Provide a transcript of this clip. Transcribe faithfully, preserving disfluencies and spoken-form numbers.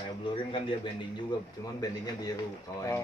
Kayak Blue Rim kan dia banding juga, cuman bandingnya biru. Kalau yang